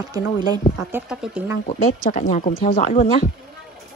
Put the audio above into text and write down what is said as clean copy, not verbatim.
Cái nồi lên và test các cái tính năng của bếp cho cả nhà cùng theo dõi luôn nhé.